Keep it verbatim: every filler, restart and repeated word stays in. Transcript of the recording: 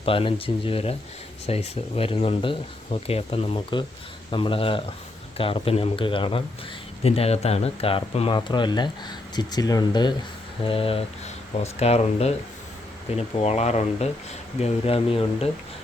പതിനഞ്ച് ഇഞ്ച് വരെ സൈസ് വരുന്നുണ്ട്. ഓക്കെ, അപ്പം നമുക്ക് നമ്മുടെ കാർപ്പിനെ നമുക്ക് കാണാം. ഇതിന്റെ അകത്താണ് കാർപ്പ് മാത്രമല്ല, ചിച്ചിലുണ്ട്, ഓസ്കാറുണ്ട്, പിന്നെ പോളാറുണ്ട്, ഗൗരാമിയുണ്ട്.